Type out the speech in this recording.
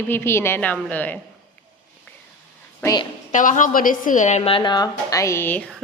พี่ๆแนะนำเลย ไม่แต่ว่าเฮาบ่ได้ซื้ออะไรมาเนาะไอ้